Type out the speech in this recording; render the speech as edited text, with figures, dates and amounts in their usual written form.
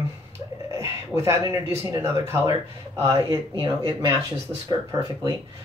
Without introducing another color, it, you know, it matches the skirt perfectly.